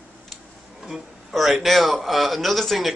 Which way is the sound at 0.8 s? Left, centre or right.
Centre.